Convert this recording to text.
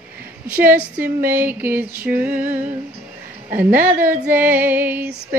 Just to make it through another day.